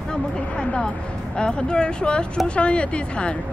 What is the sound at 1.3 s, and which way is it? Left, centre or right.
A woman's voice, left.